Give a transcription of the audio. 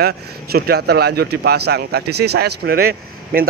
Sudah terlanjur dipasang. Tadi sih saya sebenarnya minta.